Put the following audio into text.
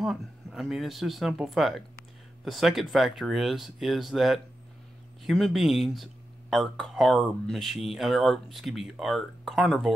I mean, it's just a simple fact. The second factor is that human beings are carb machine, or excuse me, are carnivore.